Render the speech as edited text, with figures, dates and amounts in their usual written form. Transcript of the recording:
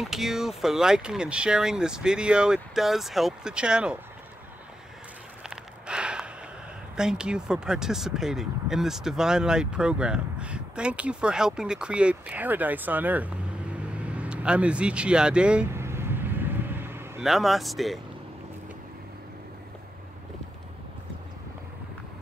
Thank you for liking and sharing this video. It does help the channel. Thank you for participating in this Divine Light program. Thank you for helping to create paradise on earth. I'm Ezichi Ade. Namaste.